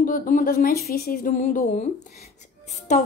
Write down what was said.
Uma das mais difíceis do mundo 1.